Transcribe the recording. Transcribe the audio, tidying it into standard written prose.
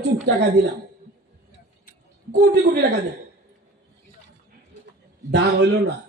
প্রচুর টাকা দিলাম, কোটি কোটি টাকা দিলাম, দান হইল না।